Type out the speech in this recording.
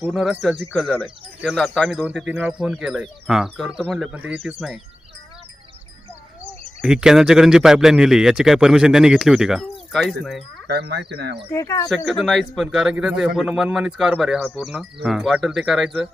पूर्ण रस्त्याला चिखल झालाय. त्यांना आता आम्ही 2 ते 3 वेळा फोन केलाय. करतो म्हणले, पण ते येतेच नाही. ही कॅनलच्याकडून जी पाईपलाईन नेली, याची काय परमिशन त्यांनी घेतली होती का? काहीच नाही. काय माहिती नाही आम्हाला. शक्यतो नाहीच पण, कारण की त्यांचं हे पूर्ण मनमानीच कारभार आहे हा पूर्ण. वाटेल ते करायचं.